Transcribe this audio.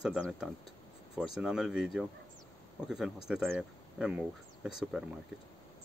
Sadanittant forsi nagħmel video u kif inħossni tajjeb immur is-supermarket.